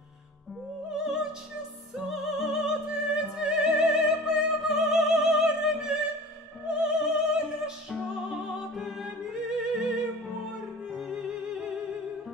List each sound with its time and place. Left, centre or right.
0.8 s music: centre
2.0 s opera: centre
2.9 s music: centre
6.6 s opera: centre
8.3 s music: centre